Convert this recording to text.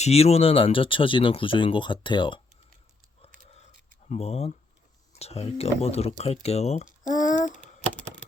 뒤로는 안 젖혀지는 구조인 것 같아요. 한번 잘 껴보도록 할게요.